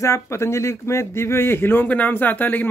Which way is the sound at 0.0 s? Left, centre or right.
Left.